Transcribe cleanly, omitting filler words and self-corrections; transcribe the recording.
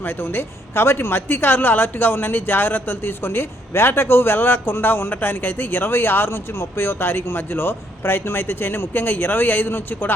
అయితే ఉంది. కాబట్టి మత్స్యకారులు అలర్ట్గా ఉండండి, జాగ్రత్తలు తీసుకోండి. వేటకు వెళ్ళకుండా ఉండటానికి అయితే 26 నుంచి 30వ తారీఖు మధ్యలో ప్రయత్నం అయితే చేయండి. ముఖ్యంగా 25 నుంచి కూడా.